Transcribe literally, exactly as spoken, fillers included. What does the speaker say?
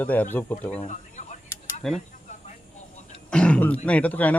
যাতে অ্যাবজর্ব করতে পারবো, তাই না? না, এটা তো চায়না।